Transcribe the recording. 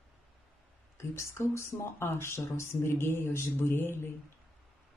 Kaip skausmo ašaros mirgėjo žiburėliai.